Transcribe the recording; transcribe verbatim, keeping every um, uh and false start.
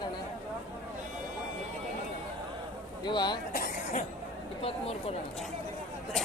ಇವ ಇಪ್ಪತ್ತ್ಮೂರು ಕೊಡೋಣ.